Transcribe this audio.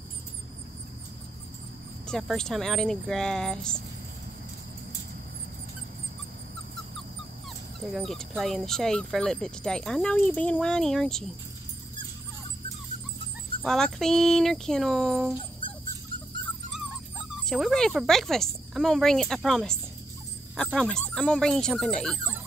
It's our first time out in the grass. They're going to get to play in the shade for a little bit today. I know you being whiny, aren't you? While I clean her kennel. So we're ready for breakfast. I'm going to bring it, I promise. I promise. I'm going to bring you something to eat.